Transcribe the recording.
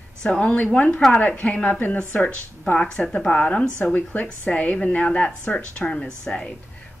So only one product came up in the search box at the bottom, so we click Save, and now that search term is saved.